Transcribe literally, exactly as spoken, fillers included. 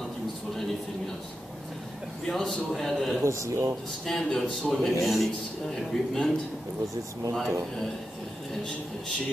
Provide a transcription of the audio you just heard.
Not used for anything else. We also had a He was your standard soil mechanics equipment, He was his mentor. like uh, a, a, a shear.